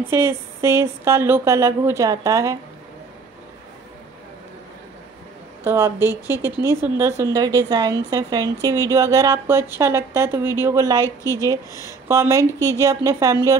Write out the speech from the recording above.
इससे इसका लुक अलग हो जाता है। तो आप देखिए कितनी सुंदर सुंदर डिज़ाइंस हैं फ्रेंड्स। ये वीडियो अगर आपको अच्छा लगता है तो वीडियो को लाइक कीजिए, कमेंट कीजिए, अपने फैमिली और।